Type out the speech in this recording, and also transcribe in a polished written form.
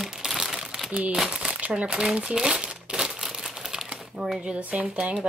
These turnip greens here. And we're going to do the same thing.